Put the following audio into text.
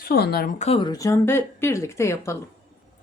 Soğanlarımı kavuracağım ve birlikte yapalım.